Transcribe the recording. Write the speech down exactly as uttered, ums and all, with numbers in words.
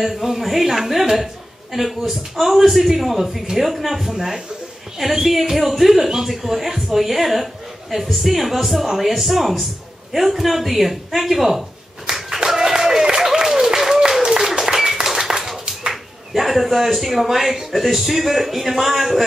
Het was een heel lang nummer. En dan kost alles uit in holle. Vind ik heel knap van mij. En dat vind ik heel duidelijk, want ik hoor echt wel jaren en verstaan was zo alle je songs. Heel knap dier. Dankjewel. Ja, dat uh, stinkt bij mij. Het is super in de maat.